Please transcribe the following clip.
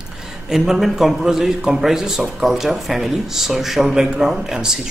Environment comprises of culture, family, social background and